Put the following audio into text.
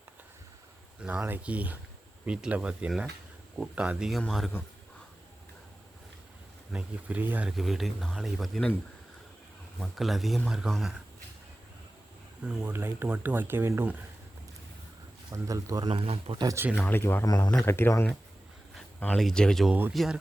நாளைக்கு வீட்டில் பார்த்தீங்கன்னா கூட்டம் அதிகமாக இருக்கும். இன்றைக்கி ஃப்ரீயாக இருக்குது வீடு. நாளைக்கு பார்த்தீங்கன்னா மக்கள் அதிகமாக இருக்காங்க. இன்னும் ஒரு லைட்டு மட்டும் வைக்க வேண்டும். பந்தல் தோரணம்லாம் போட்டாச்சு. நாளைக்கு வாரமெல்லாம் வேணால் கட்டிடுவாங்க. நாளைக்கு ஜெகஜோதியாக இருக்கும்.